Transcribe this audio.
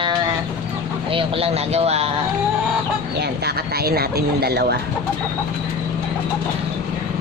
Ngayon ko lang nagawa. Yan, kakatayin natin yung dalawa.